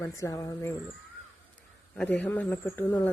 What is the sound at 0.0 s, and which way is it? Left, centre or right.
Speech, left.